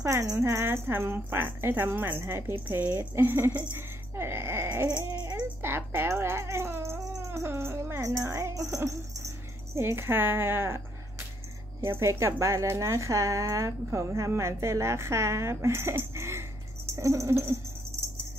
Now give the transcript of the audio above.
ขวัญคะทำฝาให้ทำหมันให้พี่เพชร ตาแป๊วแล้ว หมาน้อย นี่ค่ะ เดี๋ยวเพชรกลับบ้านแล้วนะครับผมทำหมันเสร็จแล้วครับ